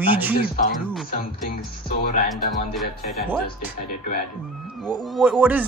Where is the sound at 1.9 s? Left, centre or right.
Left.